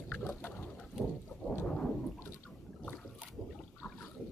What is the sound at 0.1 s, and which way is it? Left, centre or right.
Bird, left.